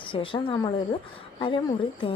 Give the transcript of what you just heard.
ശേഷം നമ്മളൊരു അരമുറി.